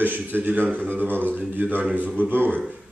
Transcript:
Що ця ділянка надавалась для індивідуальної забудови.